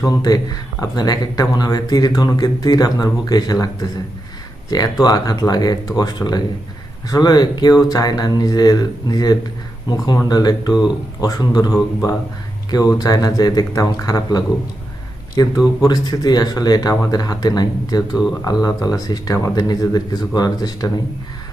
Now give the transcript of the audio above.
শুনতে আপনার এক একটা মনে হবে তীর ধনুকের তীর আপনার বুকে এসে লাগতেছে, যে এত আঘাত লাগে, এত কষ্ট লাগে। আসলে কেউ চায় না নিজের নিজের মুখমণ্ডল একটু অসুন্দর হোক, বা কেউ চায় না যে দেখতে আমার খারাপ লাগুক। কিন্তু পরিস্থিতি আসলে এটা আমাদের হাতে নাই, যেহেতু আল্লাহ তাআলা সৃষ্টি, আমাদের নিজেদের কিছু করার চেষ্টা নেই।